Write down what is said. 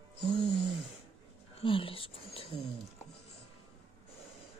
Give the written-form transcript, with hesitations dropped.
Alles gut.